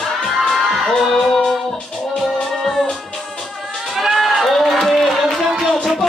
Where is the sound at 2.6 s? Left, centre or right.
Centre.